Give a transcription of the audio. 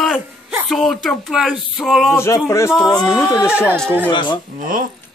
Sota play solo. Вже пристрого минути лишом, кому, no?